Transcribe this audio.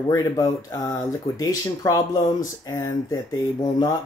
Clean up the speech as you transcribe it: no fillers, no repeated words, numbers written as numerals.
Worried about liquidation problems and that they will not